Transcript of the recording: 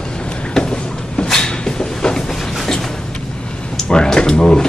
We're gonna have to move.